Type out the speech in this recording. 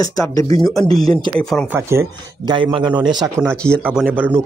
Stade bi ñu andil leen ci ay faram fàccee. Gars yi, ma nga noonee, sàkku naa ci yéen abonné bala.